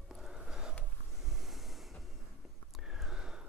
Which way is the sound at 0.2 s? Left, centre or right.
Centre.